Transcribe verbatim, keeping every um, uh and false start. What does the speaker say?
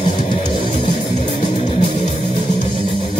(no speech)